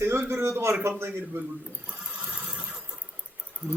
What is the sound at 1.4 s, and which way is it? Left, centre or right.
Speech, right.